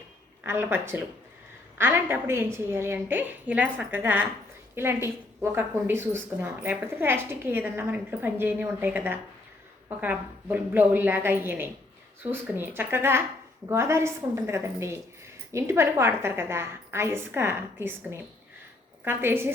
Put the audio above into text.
అల్లపచ్చులు. అలాంటప్పుడు ఏం చేయాలి అంటే ఇలా చక్కగా ఇలాంటి ఒక కుండీ చూసుకున్నాం, లేకపోతే ప్లాస్టిక్ ఏదన్నా మన ఇంట్లో పనిచేయని ఉంటాయి కదా, ఒక బ్లౌజ్ లాగా అయ్యని చూసుకుని చక్కగా గోదావరి ఇసుక ఉంటుంది కదండి, ఇంటి పనికి వాడతారు కదా, ఆ ఇసుక తీసుకుని కొంత వేసి.